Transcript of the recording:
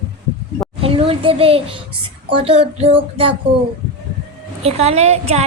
Balloon দেবে, কত লোক দেখো এখানে।